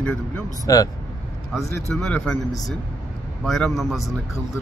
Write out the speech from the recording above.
Dinliyordum biliyor musun? Evet. Hazreti Ömer Efendimizin bayram namazını.